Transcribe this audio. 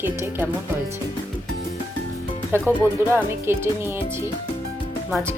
কেটে কেমন হয়েছে। দেখো বন্ধুরা, আমি কেটে নিয়েছি। মাঝখানে।